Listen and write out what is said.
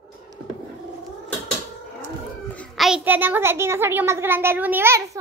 Ahí tenemos el dinosaurio más grande del universo.